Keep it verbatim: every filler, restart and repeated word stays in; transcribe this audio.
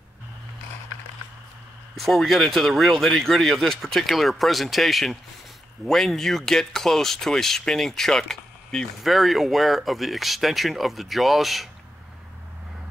Before we get into the real nitty-gritty of this particular presentation, when you get close to a spinning chuck, be very aware of the extension of the jaws.